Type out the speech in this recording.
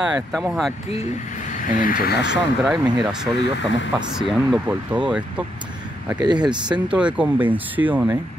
Estamos aquí en International Drive, mi Girasol y yo estamos paseando por todo esto. Aquel es el centro de convenciones.